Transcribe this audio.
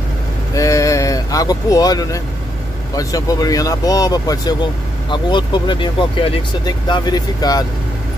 Água pro óleo, né? Pode ser um probleminha na bomba, pode ser algum outro probleminha qualquer ali que você tem que dar uma verificada.